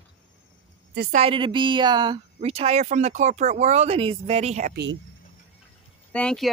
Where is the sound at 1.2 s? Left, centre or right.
Right.